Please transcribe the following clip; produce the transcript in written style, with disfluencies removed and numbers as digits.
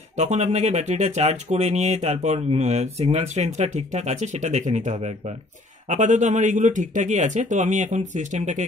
তখন আপনাকে ব্যাটারিটা চার্জ করে নিয়ে তারপর সিগন্যাল স্ট্রেংথটা ঠিকঠাক আছে সেটা দেখে নিতে হবে একবার। আপাতত আমার এইগুলো ঠিকঠাকই আছে, তো আমি এখন সিস্টেমটাকে